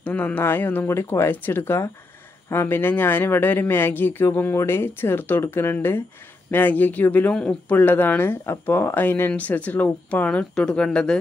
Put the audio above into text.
നന്നായി ഒന്നും കൂടി കുഴച്ചെടുക്കുക. പിന്നെ ഞാനിവിടെ ഒരു മാഗി ക്യൂബും കൂടി ചേർത്ത് കൊടുക്കുന്നുണ്ട്. മാഗി ക്യൂബിലും ഉപ്പുള്ളതാണ്, അപ്പോൾ അതിനനുസരിച്ചുള്ള ഉപ്പാണ് ഇട്ട് കൊടുക്കേണ്ടത്.